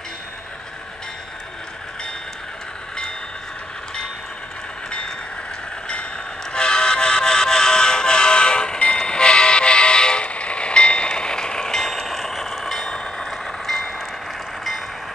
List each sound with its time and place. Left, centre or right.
6.5 s music: left
10.2 s train: left; by 12.9 s centre
12.9 s vehicle: left
13.7 s vehicle: centre